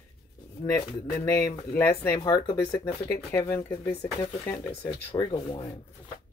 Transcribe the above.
The name, last name Hart could be significant. Kevin could be significant. That's a trigger warning.